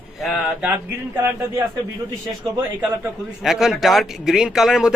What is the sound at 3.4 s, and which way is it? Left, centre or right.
A man's voice, centre.